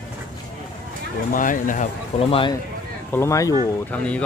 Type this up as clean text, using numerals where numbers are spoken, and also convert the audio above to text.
ผลไม้นะครับ ผลไม้อยู่ทางนี้ก็